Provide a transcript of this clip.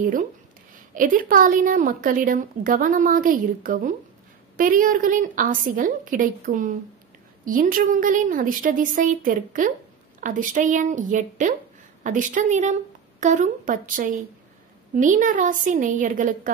எதிர்பாலின மக்களிடம் கவனமாக இருக்கவும். பெரியோர்களின் ஆசிகள் கிடைக்கும். இன்று உங்களின் அதிர்ஷ்ட திசை தெற்கு. அதிர்ஷ்ட எண் 8. அதிர்ஷ்ட நிறம் கரும் பச்சை. மீனராசி நேயர்களுக்கு.